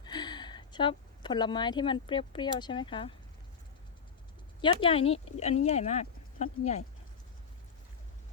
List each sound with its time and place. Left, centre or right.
0.0 s a sound: centre
2.6 s speech: centre
4.6 s speech: centre